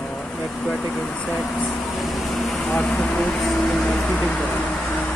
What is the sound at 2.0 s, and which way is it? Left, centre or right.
Vehicle, centre.